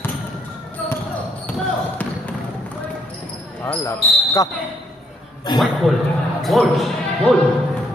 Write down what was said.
Alak ka. White ball. Ball. Ball.